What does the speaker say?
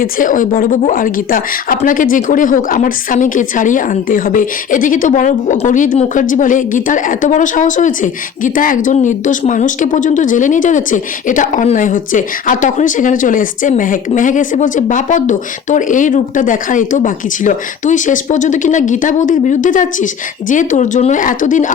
গেছে ওই বড়বাবু আর গীতা, আপনাকে যে করে হোক আমার স্বামীকে ছাড়িয়ে আনতে হবে। এদিকে তো বড় গরিব মুখার্জি বলে, গীতার এত বড় সাহস হয়েছে, গীতা একজন নির্দোষ মানুষকে পর্যন্ত জেলে নিয়ে চলেছে, এটা অন্যায় হচ্ছে। আর তখনই সেখানে চলে এসেছে মেহেক। মেহেক এসে বলছে, বা পদ্ম, তোর এই রূপটা দেখারই তো বাকি ছিল, তুই শেষ পর্যন্ত কিনা গীতা বৌদির বিরুদ্ধে যাচ্ছিস, যে তোর জন্য এতদিন।